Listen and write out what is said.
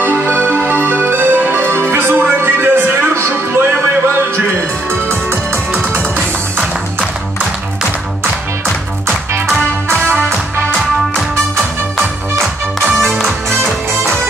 Visų rankytės į viršų, plojimai valdžiai.